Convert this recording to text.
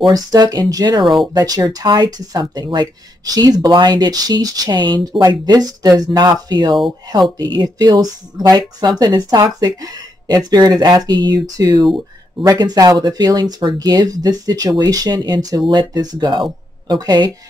Or stuck in general, that you're tied to something. Like she's blinded, she's chained. Like this does not feel healthy. It feels like something is toxic, and Spirit is asking you to reconcile with the feelings, forgive this situation, and to let this go. Okay?